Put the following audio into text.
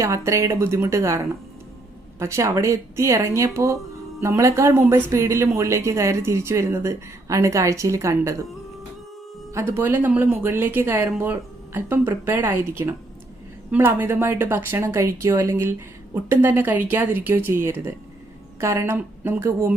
യാത്രയുടെ ബുദ്ധിമുട്ട് കാരണം. പക്ഷെ അവിടെ എത്തി ഇറങ്ങിയപ്പോൾ നമ്മളെക്കാൾ മുമ്പേ സ്പീഡിൽ മുകളിലേക്ക് കയറി തിരിച്ചു വരുന്നത് ആണ് കാഴ്ചയിൽ കണ്ടത്. അതുപോലെ നമ്മൾ മുകളിലേക്ക് കയറുമ്പോൾ അല്പം പ്രിപ്പയർഡ് ആയിരിക്കണം. നമ്മൾ അമിതമായിട്ട് ഭക്ഷണം കഴിക്കുകയോ അല്ലെങ്കിൽ ഒട്ടും തന്നെ കഴിക്കാതിരിക്കുകയോ ചെയ്യരുത്. കാരണം നമുക്ക്